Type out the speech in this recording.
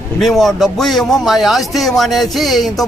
మేము డబ్బు ఏమో మా ఆస్తి ఏమో అనేసి ఇంత.